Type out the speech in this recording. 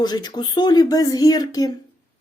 Ложечку солі без гірки.